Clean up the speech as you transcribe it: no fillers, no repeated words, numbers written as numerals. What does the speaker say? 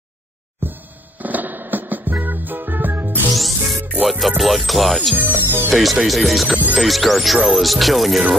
What the blood clot? Face, face, face, face Gartrell is killing it.